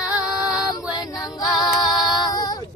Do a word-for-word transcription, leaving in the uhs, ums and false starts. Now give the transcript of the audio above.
Tambwe nanga.